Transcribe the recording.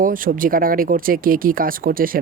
সবজি কাটাকাটি করছে, কে কী কাজ করছে।